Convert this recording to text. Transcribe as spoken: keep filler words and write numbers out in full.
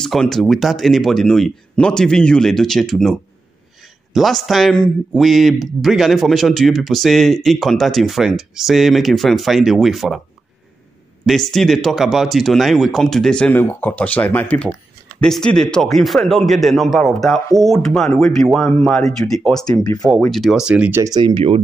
Country without anybody knowing, not even Yul Edochie to know. Last time we bring an information to you people, say he contact him friend, say make him friend find a way for him. They still they talk about it. And now we come today, say make we torchlight, my people. They still they talk. Him friend don't get the number of that old man wey be one married Judy Austin before, wey Judy Austin reject, say him be old.